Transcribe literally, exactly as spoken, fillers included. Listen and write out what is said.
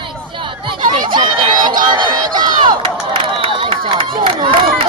There you go, there you go, there you go!